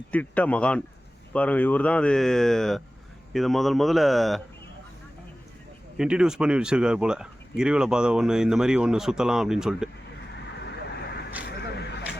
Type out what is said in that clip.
திட்ட மகான் பாருங்கள், இவர் தான் இதை முதல்ல இன்ட்ரடியூஸ் பண்ணி வச்சுருக்காரு போல். கிரிவல பாதை ஒன்று இந்த மாதிரி ஒன்று சுற்றலாம் அப்படின்னு சொல்லிட்டு.